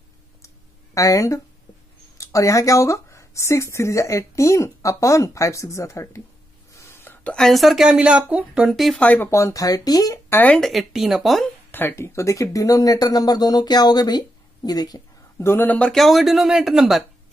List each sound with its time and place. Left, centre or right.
0.9 s speech: left
6.7 s a sound: left
7.3 s speech: centre
8.6 s speech: centre
9.0 s speech: left
9.3 s speech: left
10.6 s speech: centre
11.7 s speech: left
15.3 s speech: left
15.9 s speech: centre